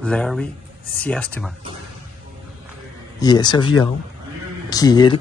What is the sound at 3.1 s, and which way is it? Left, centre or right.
Speech, centre.